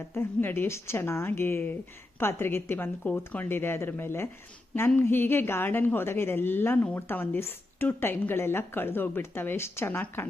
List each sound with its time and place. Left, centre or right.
0.1 s a woman's voice: left
3.0 s speech: left
3.5 s a woman's voice: left